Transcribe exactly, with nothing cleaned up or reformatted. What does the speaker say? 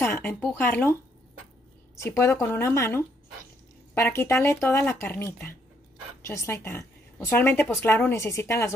A empujarlo, si puedo con una mano, para quitarle toda la carnita. Just like that. Usualmente, pues claro, necesitan las.